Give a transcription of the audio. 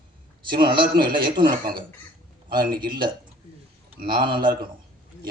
Cinema நல்லா இருக்கணும் எல்லாம் ஏற்கனவே நினைப்பாங்க. ஆனால் இன்றைக்கி இல்லை, நான் நல்லா இருக்கணும்.